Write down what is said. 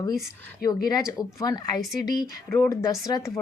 24, Yogiraj Upvan, ICD road, Dasharath.